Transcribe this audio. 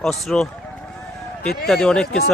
অস্ত্র ইত্যাদি অনেক কিছু।